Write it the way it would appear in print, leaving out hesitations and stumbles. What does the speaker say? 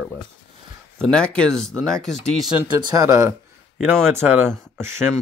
With. The neck is decent. It's had a, you know, it's had a shim.